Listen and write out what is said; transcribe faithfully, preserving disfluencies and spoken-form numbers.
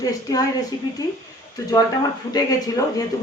Tasty হয় রেসিপিটি। তো জলটা আমার ফুটে গেছিলো, যেহেতু।